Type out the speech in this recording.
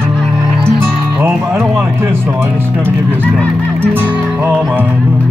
Oh, I don't want to kiss though. I'm just going to give you a scarf. All my.